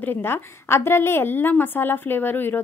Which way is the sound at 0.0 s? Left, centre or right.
Left.